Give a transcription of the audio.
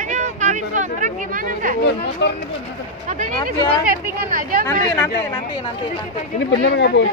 Kawin kontrak gimana, Mbak? Katanya ini semua settingan aja, Mbak. Nanti. Ini benar nggak, Bun?